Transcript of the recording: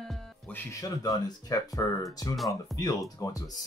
What she should have done is kept her tuner on the field to go into a